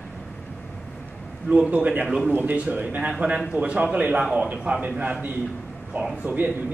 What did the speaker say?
รวมตัวกันอย่างหลวมๆเฉยๆนะฮะเพราะนั้นโกร์บาชอฟก็เลยลาออกจากความเป็นประธานาธิบดีของโซเวียตยูเนียน